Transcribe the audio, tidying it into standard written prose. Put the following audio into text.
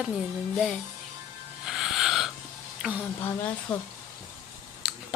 있는데 밤에서.